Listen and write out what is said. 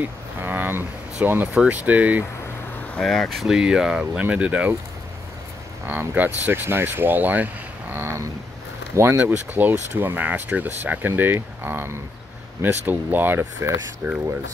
So on the first day, I actually limited out. Got 6 nice walleye. One that was close to a master the second day. Missed a lot of fish. There was